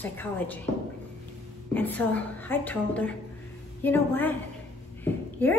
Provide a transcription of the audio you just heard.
Psychology. And so I told her, you know what? You're